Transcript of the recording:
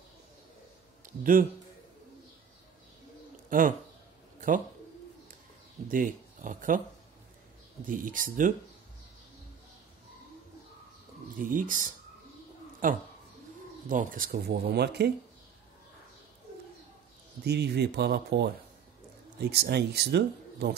2 1 K d à K dx2 dx1. Donc, qu'est-ce que vous remarquez? Dérivé par rapport à x1, x2, donc.